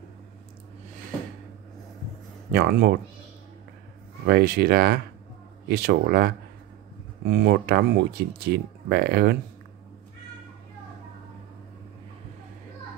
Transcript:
Nhỏ hơn 1. Vậy suy ra cái số là 100 mũ 99 bé hơn.